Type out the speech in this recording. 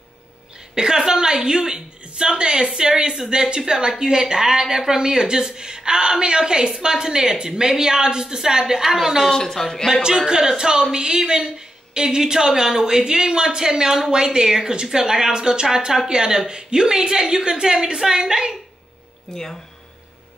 Because I'm like, you, something as serious as that, you felt like you had to hide that from me, or just, I mean, okay, spontaneity. Maybe y'all just decided, I don't know. But you could have told me, even if you told me on the, if you didn't want to tell me on the way there because you felt like I was going to try to talk you out of it, you mean tell me you couldn't tell me the same day? Yeah.